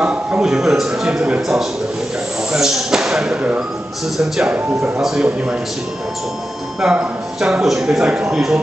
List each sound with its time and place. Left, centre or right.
0.0 s a sound: centre
2.5 s speech: centre
4.6 s speech: right
5.0 s speech: centre
6.8 s speech: centre